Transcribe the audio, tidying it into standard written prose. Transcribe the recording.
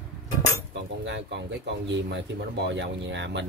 Còn cái con gì mà khi mà nó bò vào nhà mình.